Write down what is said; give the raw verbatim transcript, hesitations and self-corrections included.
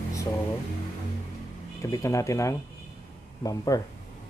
So, kabit na natin ang bumper.